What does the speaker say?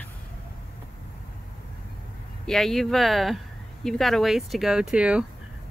Yeah, you've got a ways to go too.